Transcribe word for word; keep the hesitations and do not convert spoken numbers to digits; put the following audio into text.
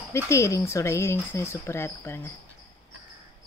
With இயரிங்ஸோட. இயரிங்ஸுமே சூப்பராக இருக்குது பாருங்கள்.